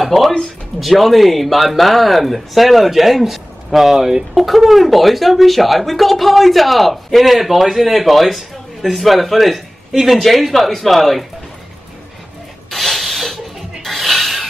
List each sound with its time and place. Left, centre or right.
0.0 s speech: centre
4.3 s speech: centre
12.7 s a sound: centre